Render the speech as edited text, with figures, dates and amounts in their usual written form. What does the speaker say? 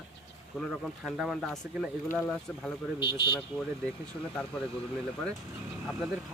কোনো রকম ঠান্ডা মান্ডা আছে কিনা, এগুলো হচ্ছে ভালো করে বিবেচনা করে দেখে শুনে তারপরে গরু নিলে পারে আপনাদের।